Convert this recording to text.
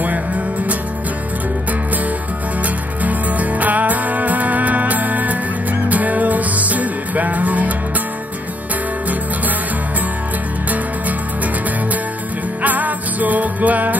When I'm Mill City bound, and I'm so glad.